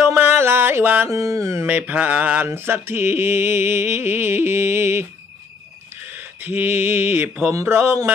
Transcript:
มาหลายวันไม่ผ่านสักที ที่ผมร้องมา